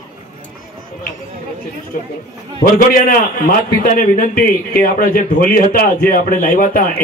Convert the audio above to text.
વરઘોડિયાના માતા પિતાને વિનંતી કે આપણા જે ઢોલી હતા, જે આપણે લાવ્યા હતા.